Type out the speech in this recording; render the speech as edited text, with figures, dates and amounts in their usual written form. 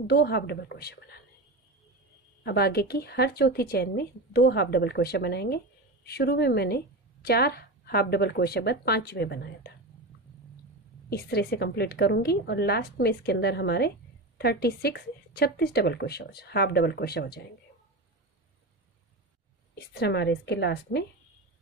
2 half double crochet बनाना है। अब आगे की हर चौथी चैन में 2 half double crochet बनाएंगे। शुरू में मैंने 4 half double crochet बाद 5वें बनाया था। इस तरह से कंप्लीट करूंगी और लास्ट में इसके अंदर हमारे 36 double crochet, half double crochet हो जाएंगे। इस तरह हमारे इसके लास्ट में।